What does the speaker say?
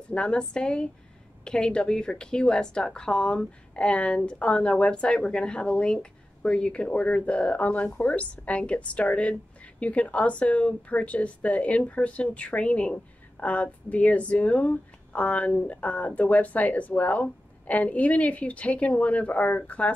Namaste, KW for keywest.com. And on our website, we're going to have a link where you can order the online course and get started. You can also purchase the in-person training via Zoom on the website as well. And even if you've taken one of our